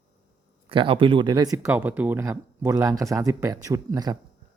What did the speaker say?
ก็เอาไปรูดได้เลย19ประตูนะครับ บนรางก็38ชุดนะครับ